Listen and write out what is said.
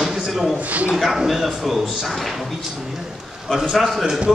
Lige stille og roligt i gang med at få sagt og vist noget mere. Og den første, der vil på,